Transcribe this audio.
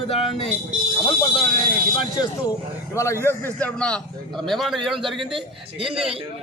విధానాన్ని అమలు పరచాలని డిమాండ్ చేస్తూ ఇవాళ యూఎస్బీసీ తరఫున మెమోరాండం ఇవ్వడం జరిగింది. దీన్ని.